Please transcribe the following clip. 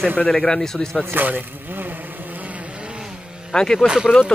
Sempre delle grandi soddisfazioni. Anche questo prodotto.